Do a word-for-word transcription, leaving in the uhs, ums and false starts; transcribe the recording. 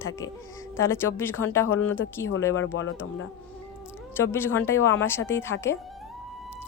থাকে। তাহলে চব্বিশ ঘন্টা হলো না তো কী হলো এবার বলো তোমরা? চব্বিশ ঘন্টায় ও আমার সাথেই থাকে।